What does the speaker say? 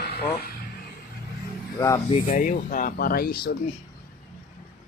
Oh. Grabe kayo ka paraiso ni.